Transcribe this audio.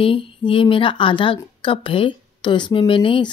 ये मेरा आधा कप है, तो इसमें मैंने।